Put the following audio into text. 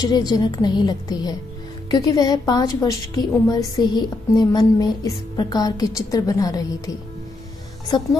आश्चर्यजनक नहीं लगती है, क्योंकि वह 5 वर्ष की उम्र से ही अपने मन में इस प्रकार के चित्र बना रही थी। सपनों।